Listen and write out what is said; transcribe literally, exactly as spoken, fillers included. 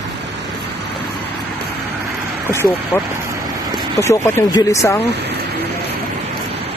Kasyokot. Kasyokot yung Julisang.